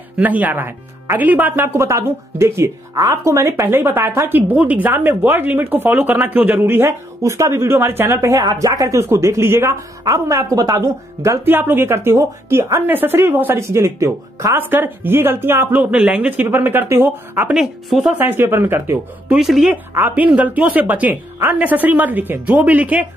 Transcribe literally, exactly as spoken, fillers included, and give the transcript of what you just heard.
नहीं आ रहा है। अगली बात मैं आपको बता दूं, देखिए आपको मैंने पहले ही बताया था कि बोर्ड एग्जाम में वर्ड लिमिट को फॉलो करना क्यों जरूरी है, उसका भी वीडियो हमारे चैनल पे है, आप जा करके उसको देख लीजिएगा। अब मैं आपको बता दूं, गलती आप लोग ये करते हो कि अननेसेसरी भी बहुत सारी चीजें लिखते हो, खासकर ये गलतियां आप लोग अपने लैंग्वेज के पेपर में करते हो, अपने सोशल साइंस के पेपर में करते हो, तो इसलिए आप इन गलतियों से बचें, अननेसेसरी मत लिखें, जो भी लिखें।